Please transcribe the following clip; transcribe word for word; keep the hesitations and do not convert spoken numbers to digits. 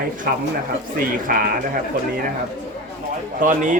ค้ำนะครับสี่ขานะครับ คนนี้นะครับ ตอนนี้